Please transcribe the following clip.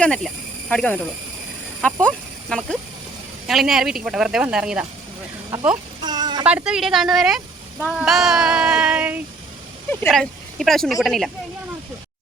വന്നിട്ടില്ല, അവിടേക്ക് വന്നിട്ടുള്ളൂ. അപ്പോൾ നമുക്ക് ഞങ്ങൾ ഇനി നേരെ വീട്ടിൽ പോട്ടെ, വെറുതെ വന്നിറങ്ങിയതാ. അപ്പോൾ അടുത്ത വീഡിയോ കാണുന്നവരെ ബൈ. ഈ പ്രാവശ്യം ഉണ്ണിക്കുട്ടനില്ല.